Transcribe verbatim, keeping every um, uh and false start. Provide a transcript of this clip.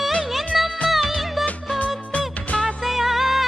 என்னம்மா இந்த கூத்து, ஆசையா?